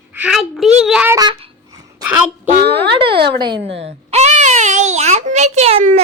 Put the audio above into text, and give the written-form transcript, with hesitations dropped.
ഹടികട. പാട് അവിടെ ഇന്ന്. ഏയ്, അമ്മച്ചി.